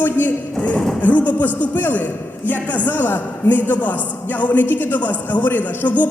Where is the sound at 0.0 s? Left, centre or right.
Left.